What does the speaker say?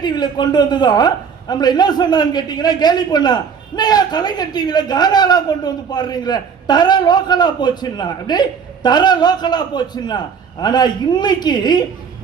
டிவியில் கொண்டு வந்ததும் நம்மள என்ன சொன்னான்னு கேட்டீங்கன்னா கேலி பண்ணா, என்னையா கலைஞர் டிவியில் கானாலாம் கொண்டு வந்து பாடுறீங்களே, தர லோக்கலா போச்சுன்னா, அப்படி தர லோக்கலா போச்சுன்னா. ஆனா இன்னைக்கு